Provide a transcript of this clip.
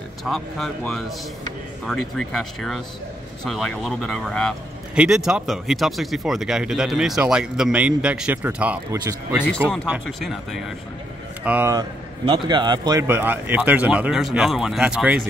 Top cut was 33 Kashtiras, so like a little bit over half. He did top though. He top 64. The guy who did that to me. So like the main deck shifter top, which is cool. He's still in top 16, I think, actually. Not the guy I played, but if there's another, there's another one. That's crazy.